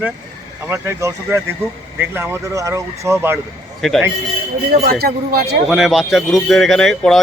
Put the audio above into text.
আমরা চাই দর্শকরা দেখুক, দেখলে আমাদেরও আরো উৎসাহ বাড়বে। সেটাই। Thank you. ওদিকে বাচ্চা গ্রুপ আছে। ওখানে বাচ্চা গ্রুপদের এখানে করা।